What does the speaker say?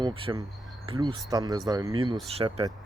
В общем, плюс там, не знаю, мінус ще 5.